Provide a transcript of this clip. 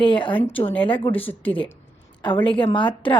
ಅಂಚು ನೆಲಗುಡಿಸುತ್ತಿದೆ. ಅವಳಿಗೆ ಮಾತ್ರ.